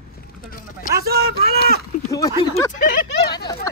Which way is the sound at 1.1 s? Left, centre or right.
Right.